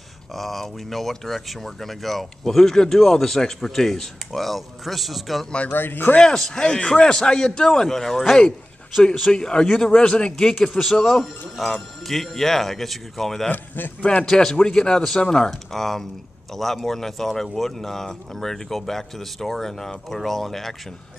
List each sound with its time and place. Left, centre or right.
0.3 s speech: centre
5.7 s speech: left
6.2 s speech: centre
10.5 s speech: centre
13.5 s a man's voice: left
14.2 s speech: centre